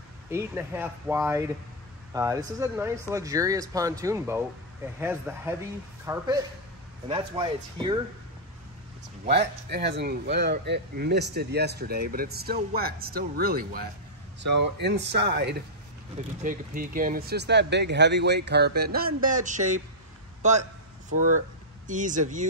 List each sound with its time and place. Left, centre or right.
0.3 s speech: centre
9.2 s speech: right